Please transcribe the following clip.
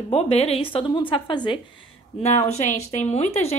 Bobeira isso, todo mundo sabe fazer. Não, gente, tem muita gente.